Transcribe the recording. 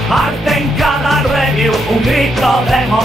Arte en cada review, un grito de emoción.